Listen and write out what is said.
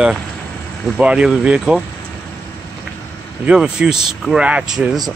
The body of the vehicle. I do have a few scratches.